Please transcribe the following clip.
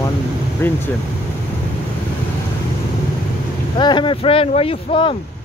Vientiane. Hey, my friend, where are you from?